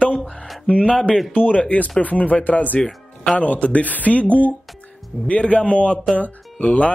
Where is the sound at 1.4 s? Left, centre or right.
Left.